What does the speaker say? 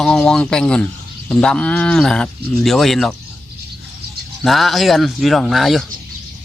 งวงแป้งอยู่ดำๆนะครับ เดี๋ยวก็เห็นดอก หนาคือกันพี่น้องหนาอยู่